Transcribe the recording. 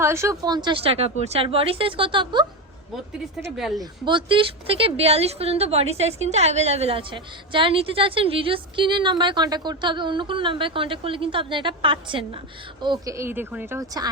650 টাকা পড়ছে। আর body size কত আপু? 32 থেকে 42। 32 থেকে 42 পর্যন্ত বডি সাইজ কিন্তু অ্যাভেলেবেল আছে। যারা নিতে চাচ্ছেন, ভিডিও স্ক্রিনের নাম্বারে কন্ট্যাক্ট করতে হবে, অন্য কোনো নাম্বারে কন্ট্যাক্ট করলে কিন্তু আপনারা এটা পাচ্ছেন না। ওকে, এই দেখুন, এটা হচ্ছে।